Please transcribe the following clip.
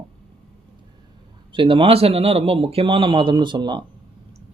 So இந்த மாதம் என்னென்னா ரொம்ப முக்கியமான மாதம்னு சொல்லலாம்.